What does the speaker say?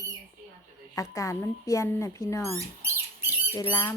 อากาศมันเปลี่ยนนะพี่น้อง เวลา